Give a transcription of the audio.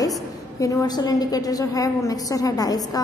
Universal indicator जो है वो मिक्सचर है डाइस का।